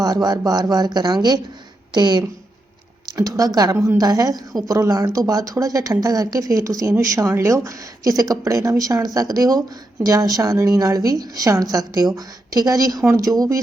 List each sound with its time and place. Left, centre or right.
0.0 s speech: right
3.1 s speech: right